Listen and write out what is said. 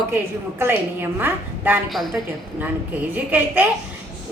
KG ముక్కలు అయినాయమ్మ, దాని కొలత చెప్తున్నాను. కేజీకి అయితే.